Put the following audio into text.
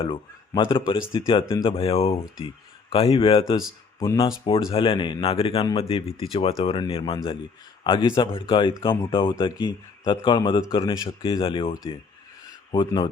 आलो. मात्र परिस्थिती अत्यंत भयावह होती. काही वेळातच पुन्हा स्फोट झाल्याने नागरिकांमध्ये भीतीचे वातावरण निर्माण झाले. आगीचा भडका इतका मोठा होता की तत्काळ मदत करणे शक्यही झाले होत नव्हते.